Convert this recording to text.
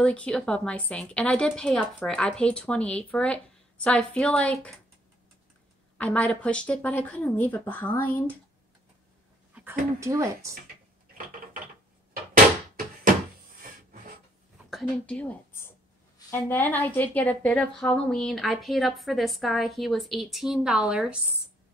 Really cute above my sink. And I did pay up for it. I paid $28 for it. So I feel like I might have pushed it, but I couldn't leave it behind. I couldn't do it. Couldn't do it. And then I did get a bit of Halloween. I paid up for this guy. He was $18.